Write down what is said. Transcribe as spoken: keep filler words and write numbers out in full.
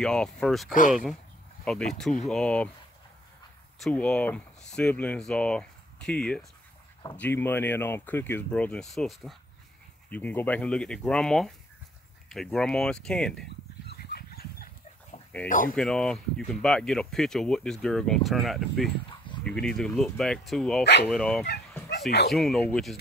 Uh, first cousin of the two uh two um siblings uh kids, G Money and um Cookie's brother and sister. You can go back and look at the grandma. The grandma is Candy. And you can um you can about get a picture of what this girl gonna turn out to be. You can either look back too also and um see Juno, which is